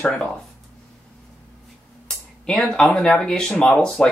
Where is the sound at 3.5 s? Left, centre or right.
Left.